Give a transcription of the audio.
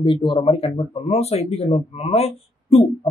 2 வர மாதிரி கன்வெர்ட் பண்ணணும். ஸோ எப்படி கன்வெர்ட் பண்ணோம்னா 2.